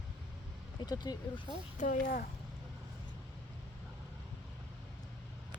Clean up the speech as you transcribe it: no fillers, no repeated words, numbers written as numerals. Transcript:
I to ty ruszasz? To ja.